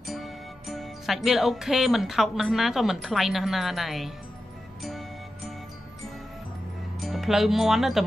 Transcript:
សាច់វាអូខេ មិនថោកណាស់ណាក៏មិនថ្លៃណាស់ណាដែរ។ ផ្លូវមន់ទៅ។